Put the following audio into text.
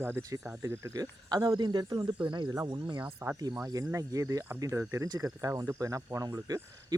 அதிர்ச்சி காத்துக்கிட்டு இருக்கு. அதாவது இந்த இடத்துல வந்து பார்த்தீங்கன்னா இதெல்லாம் உண்மையா சாத்தியமா என்ன ஏது அப்படின்றத தெரிஞ்சுக்கிறதுக்காக வந்து பார்த்தீங்கன்னா போனவங்களுக்கு.